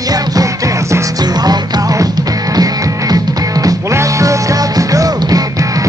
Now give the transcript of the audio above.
From Kansas to Hong Kong. Well, that girl's got to go.